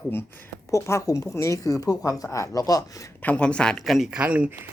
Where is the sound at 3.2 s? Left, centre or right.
Centre.